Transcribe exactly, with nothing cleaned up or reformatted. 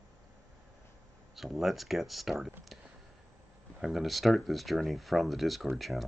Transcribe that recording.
So let's get started. I'm going to start this journey from the Discord channel.